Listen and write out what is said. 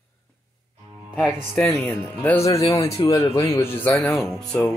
Pakistanian. Those are the only two other languages I know, so